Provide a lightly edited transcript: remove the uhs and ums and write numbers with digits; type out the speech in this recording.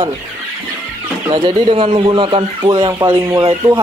Nah, jadi dengan menggunakan pool yang paling murah itu.